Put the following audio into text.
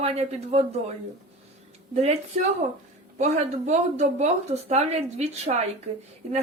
Під водою. Для цього поряд борт до борту ставлять дві чайки і на.